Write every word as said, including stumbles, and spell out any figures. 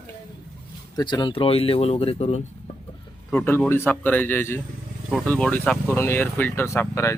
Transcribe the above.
त्याच्यानंतर oil level वगैरे करून थ्रोटल बॉडी साफ करायची याची. थ्रोटल बॉडी साफ करून एअर फिल्टर साफ करायचं.